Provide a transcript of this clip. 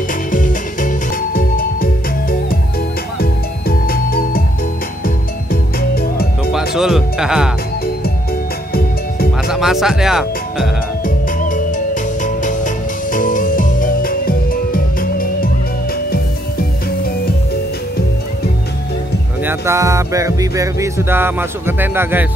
Tuh Pak Sul. Masak-masak dia. Ternyata Barbie sudah masuk ke tenda guys.